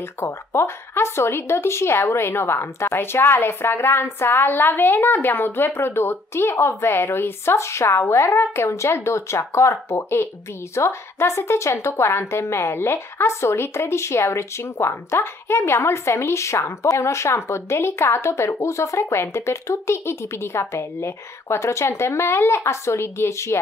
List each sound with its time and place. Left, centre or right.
0.2 s speech: left